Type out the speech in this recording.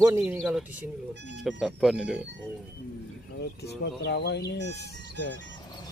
Bon ini kalau di sini, Lur. Coba bon itu. Kalau di spot rawa ini sudah.